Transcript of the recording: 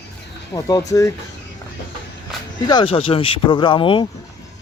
Motocykl. I dalsza część programu.